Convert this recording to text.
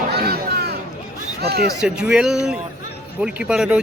শটে এসছে জুয়েল, গোলকিপারেরও।